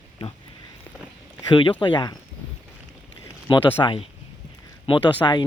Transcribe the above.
เนาะ คือยกตัวอย่าง มอเตอร์ไซค์